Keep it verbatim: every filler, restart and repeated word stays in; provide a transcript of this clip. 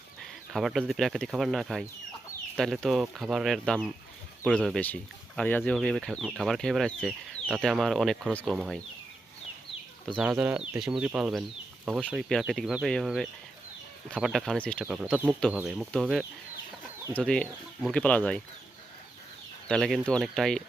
খাবারটা যদি প্রাকৃতিক খাবার না খাই তাহলে তো খাবারের দাম পড়ে যাবে বেশি। আর এরা যেভাবে খাবার খেয়ে বেড়াচ্ছে তাতে আমার অনেক খরচ কম হয়। তো যারা যারা দেশি মুরগি পালবেন অবশ্যই প্রাকৃতিকভাবে এভাবে খাবারটা খাওয়ানোর চেষ্টা করবেন, অর্থাৎ মুক্তভাবে মুক্তভাবে যদি মুরগি পালা যায় তাহলে কিন্তু অনেকটাই।